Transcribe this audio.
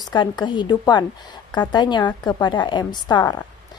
Kehidupan, katanya kepada mStar.